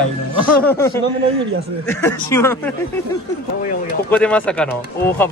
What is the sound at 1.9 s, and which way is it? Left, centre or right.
Speech, centre.